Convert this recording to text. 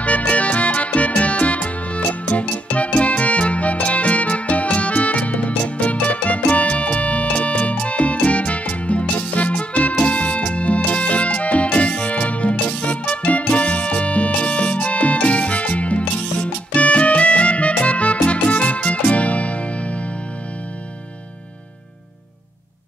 (no speech)